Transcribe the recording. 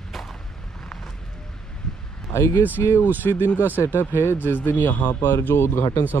I guess ये उसी दिन का सेटअप है जिस दिन यहाँ पर जो उद्घाटन।